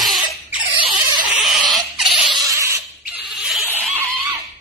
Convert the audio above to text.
(no speech)